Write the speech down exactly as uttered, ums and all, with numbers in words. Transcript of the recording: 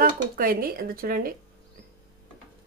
Cook అయింది. అది చూడండి.